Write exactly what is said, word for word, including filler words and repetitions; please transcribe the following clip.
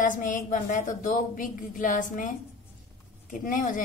गिलास में एक बन रहा है तो दो बिग गिलास में कितने हो जाएंगे?